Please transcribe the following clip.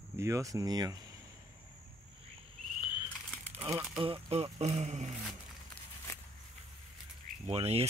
Dios mío. Bueno, y